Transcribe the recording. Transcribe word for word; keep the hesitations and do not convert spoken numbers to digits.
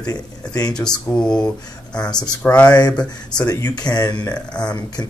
The, the Angel School, uh, subscribe so that you can um, continue.